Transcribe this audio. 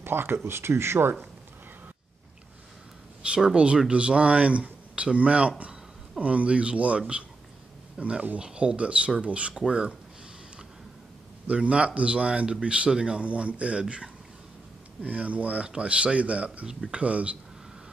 Pocket was too short. Servos are designed to mount on these lugs, and that will hold that servo square. They're not designed to be sitting on one edge. And why I say that is because